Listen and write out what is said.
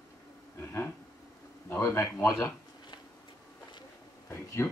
Na wewe mic moja. Thank you.